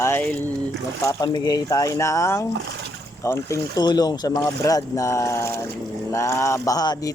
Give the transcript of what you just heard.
Dahil magpapamigay tayo ng kaunting tulong sa mga brad na nabaha dito.